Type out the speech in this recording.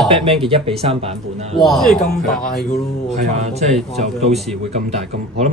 Batman 嘅1:3版本啦。哇！即係咁大㗎咯喎。係啊，即係就到時會咁大咁，我諗。